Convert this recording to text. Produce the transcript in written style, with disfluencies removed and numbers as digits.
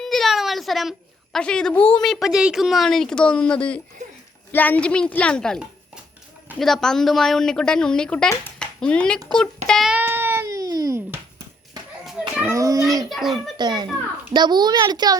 5-ലാണ് മത്സരം. പക്ഷേ ഇത് ഭൂമി ഇപ്പൊ ജയിക്കുന്നതാണ് എനിക്ക് തോന്നുന്നത്. ഇത് 5 മിനിറ്റിലാണ് കളി. ഇതാ പന്തുമായി ഉണ്ണിക്കുട്ടൻ, ഉണ്ണിക്കുട്ടൻ, ഉണ്ണിക്കുട്ടൻ, ഉണ്ണിക്കുട്ടൻ. ഇതാ ഭൂമി അടിച്ചു.